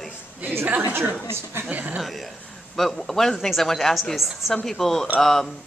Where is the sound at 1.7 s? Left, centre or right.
Right.